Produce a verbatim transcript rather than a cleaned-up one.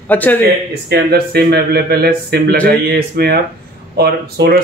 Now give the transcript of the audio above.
अच्छा जी, इसके, इसके अंदर सिम अवेलेबल है, सिम लगाइए इसमें आप, और सोलर।